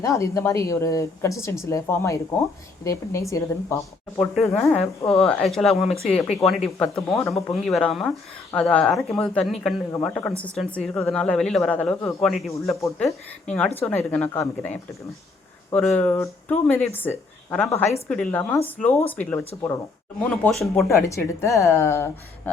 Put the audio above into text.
தான் அது இந்த மாதிரி ஒரு கன்சிஸ்டன்சியில் ஃபார்ம் ஆகிருக்கும். இதை எப்படி நெய் செய்கிறதுன்னு பார்ப்போம். போட்டுங்க. ஆக்சுவலாக உங்கள் மிக்ஸி எப்படி குவான்டிட்டி பத்துமோ, ரொம்ப பொங்கி வராமல் அதை அரைக்கும் போது தண்ணி வாட்டர் கன்சிஸ்டன்சி இருக்கிறதுனால வெளியில் வராத அளவுக்கு குவான்டிட்டி உள்ளே போட்டு நீங்கள் அடித்தோன்னே இருங்க, நான் காமிக்கிறேன் எப்படி இருக்குன்னு. ஒரு 2 மினிட்ஸு ரொம்ப ஹை ஸ்பீடு இல்லாமல் ஸ்லோ ஸ்பீடில் வச்சு போடணும். 3 போர்ஷன் போட்டு அடித்து எடுத்த.